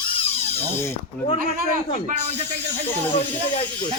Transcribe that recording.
ওর মাঠটা এইখানে।